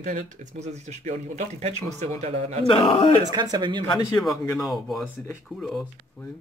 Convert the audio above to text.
Internet, jetzt muss er sich das Spiel auch nicht runter. Doch, die Patch muss der runterladen. Nein! Das kannst du ja bei mir machen. Kann ich hier machen, genau. Boah, das sieht echt cool aus.